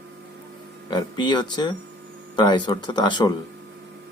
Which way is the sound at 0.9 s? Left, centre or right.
Centre.